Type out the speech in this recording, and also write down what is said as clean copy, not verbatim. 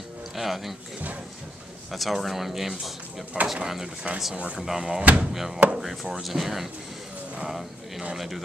Yeah, I think that's how we're going to win games. Get pucks behind their defense and work them down low. And we have a lot of great forwards in here, and when they do